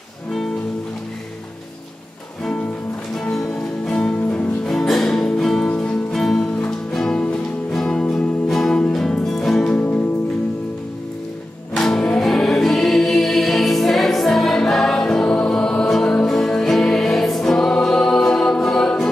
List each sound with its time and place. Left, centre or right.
3.2 s music: centre
9.8 s music: left
11.7 s music: centre